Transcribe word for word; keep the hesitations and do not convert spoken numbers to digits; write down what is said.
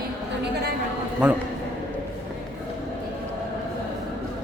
ตรงนี้ก็ได้นะ Bueno.